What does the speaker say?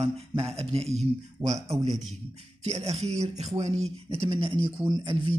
مع أبنائهم وأولادهم. في الأخير إخواني، نتمنى أن يكون الفيديو.